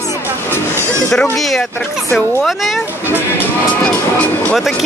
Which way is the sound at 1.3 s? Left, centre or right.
Centre.